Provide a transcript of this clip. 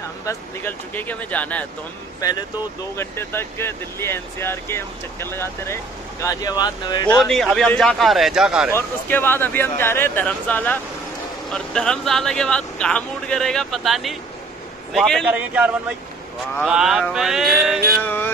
हम बस निकल चुके हैं कि हमें जाना है, तो हम पहले तो 2 घंटे तक दिल्ली NCR के हम चक्कर लगाते रहे, गाजियाबाद, नोएडा। वो नहीं, अभी हम जा कहाँ रहे हैं, जा कहाँ रहे? और उसके बाद अभी हम जा रहे हैं धर्मशाला, और धर्मशाला के बाद कहाँ मूड करेगा पता नहीं, वहाँ पे करेंगे क्या अरमान भाई? वहाँ पे।